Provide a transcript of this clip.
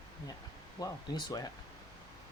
เนี่ยว้าวตัวนี้สวยฮะ